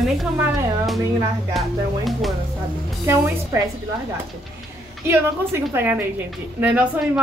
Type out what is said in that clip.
Nem camaleão, nem lagarto, é uma iguana, sabe? Que é uma espécie de lagarto. E eu não consigo pegar nele, gente. Não é nosso animal.